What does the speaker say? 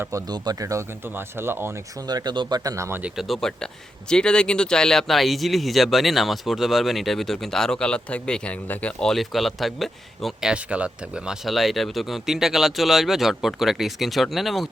তারপর দোপাট্টাটাও কিন্তু মাশাআল্লাহ অনেক সুন্দর একটা দোপাট্টা, নামাজ একটা দোপাট্টা, যেটাতে কিন্তু চাইলে আপনারা ইজিলি হিজাব বানিয়ে নামাজ পড়তে পারবেন। এটার ভিতর কিন্তু আরও কালার থাকবে, এখানে কিন্তু দেখেন অলিভ কালার থাকবে এবং অ্যাশ কালার থাকবে। মাশাআল্লাহ এটার ভিতর কিন্তু তিনটা কালার চলে আসবে। ঝটপট করে একটা স্ক্রিনশট নেন এবং